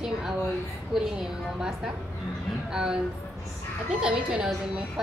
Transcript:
Him, I was schooling in Mombasa. I think I met you when I was in my